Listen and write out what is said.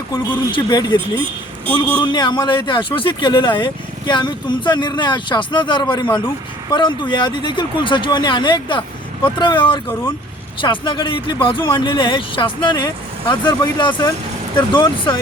कुलगुरूंची भेट घेतली. कुलगुरूंनी आम्हाला येथे आश्वासित केलेलं आहे की आम्ही तुमचा निर्णय आज शासनादरबारी मांडू. परंतु याआधी देखील कुलसचिवांनी अनेकदा पत्रव्यवहार करून शासनाकडे इथली बाजू मांडलेली आहे. शासनाने आज जर बघितलं असेल तर दोन